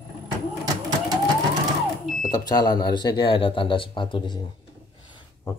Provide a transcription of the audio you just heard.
Tetap jalan, harusnya dia ada tanda sepatu di sini.